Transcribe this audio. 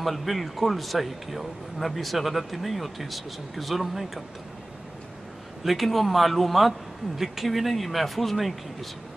अमल बिल्कुल सही किया होगा। नबी से गलती नहीं होती इस किस्म की, जुल्म नहीं करता, लेकिन वो मालूमात लिखी हुई नहीं, महफूज नहीं की किसी।